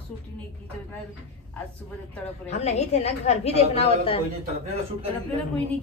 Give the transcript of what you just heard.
Shoot ही नहीं की, जब इतना आज सुबह जब तड़प रहे। हम नहीं थे ना, घर भी देखना होता है। कोई नहीं तड़पने वाला शूट तड़पने वाला कोई नहीं।